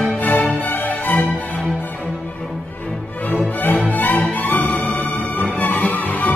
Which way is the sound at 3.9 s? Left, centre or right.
Left.